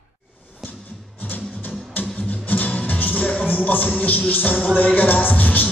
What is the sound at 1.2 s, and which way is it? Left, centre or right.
Music, left.